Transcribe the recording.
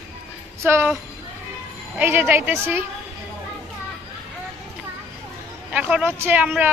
So এই যে যাইতেছি এখন হচ্ছে আমরা।